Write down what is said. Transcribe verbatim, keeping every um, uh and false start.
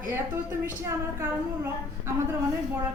এত এত মিষ্টি আনার কারণ হলো আমাদের অনেক বড়।